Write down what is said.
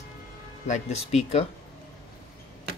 Like the speaker.